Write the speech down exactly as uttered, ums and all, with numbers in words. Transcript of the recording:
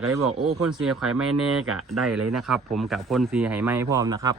ก็เลยบอกโอ้พ่นสีไข่ไม่แน่กะได้เลยนะครับ ผมกับพ่นสีให้ไม่พร้อมนะครับ